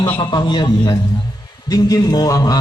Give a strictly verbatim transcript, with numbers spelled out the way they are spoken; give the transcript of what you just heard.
Makapangyarihan, dinggin mo ang